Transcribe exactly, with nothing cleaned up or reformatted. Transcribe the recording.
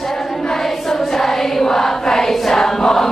ฉันไม่สนใจว่าใครจะมอง